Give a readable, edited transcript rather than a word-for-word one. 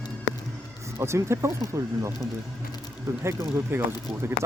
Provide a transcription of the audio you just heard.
아, 지금 태평소 소리 좀 나던데. 좀 해금 그렇게 해가지고 되게.